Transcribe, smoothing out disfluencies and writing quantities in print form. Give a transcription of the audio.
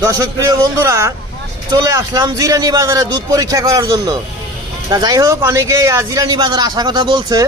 দর্শক প্রিয় বন্ধুরা, চলে আসলাম জিরানি বাজারে দুধ পরীক্ষা করার জন্য। তা যাই হোক, অনেকেই জিরানি বাজারে আসার কথা বলছে।